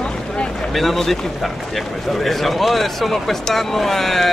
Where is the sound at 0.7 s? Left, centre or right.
Centre.